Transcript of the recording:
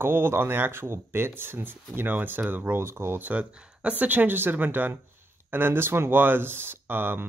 gold on the actual bits, and you know, instead of the rose gold. So that's the changes that have been done. And then this one was